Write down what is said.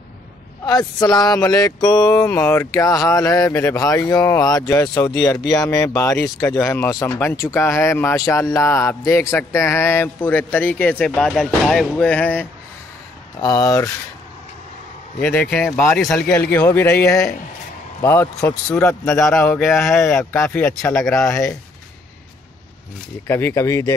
अस्सलाम वालेकुम। और क्या हाल है मेरे भाइयों। आज जो है सऊदी अरबिया में बारिश का जो है मौसम बन चुका है माशाअल्लाह। आप देख सकते हैं पूरे तरीके से बादल छाए हुए हैं और ये देखें बारिश हल्की हल्की हो भी रही है। बहुत खूबसूरत नज़ारा हो गया है, काफ़ी अच्छा लग रहा है। ये कभी कभी देख।